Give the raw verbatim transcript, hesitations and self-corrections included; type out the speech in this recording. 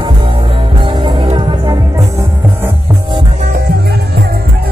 Mas Gantino, Mas Gantino.